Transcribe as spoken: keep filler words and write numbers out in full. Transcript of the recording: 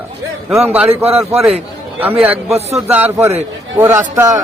এবং বাড়ি করার পরে আমি এক বছর যাওয়ার পরে ও রাস্তা।